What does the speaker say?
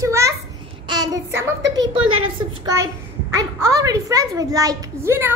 To us, and some of the people that have subscribed, I'm already friends with, like, you know.